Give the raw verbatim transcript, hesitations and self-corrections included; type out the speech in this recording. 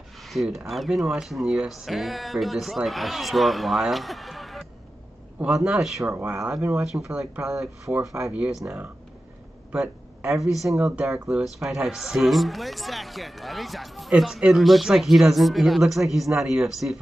Dude, I've been watching the U F C for just like a short while. Well, not a short while. I've been watching for like probably like four or five years now. But every single Derrick Lewis fight I've seen, Split second. it's it looks like he doesn't. It looks like he's not a U F C